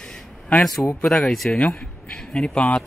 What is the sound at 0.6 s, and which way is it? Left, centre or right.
A man's voice, centre.